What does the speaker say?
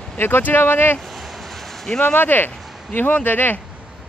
こちらはね、今まで日本でね、